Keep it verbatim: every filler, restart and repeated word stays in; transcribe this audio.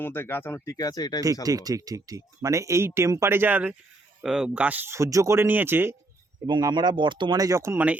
মধ্যে গাছ আমার টিকে আছে, এটাই বিশাল বড়। ঠিক ঠিক ঠিক ঠিক ঠিক মানে এই টেম্পারেচার গাছ সহ্য করে নিয়েছে এবং আমরা বর্তমানে যখন মানে।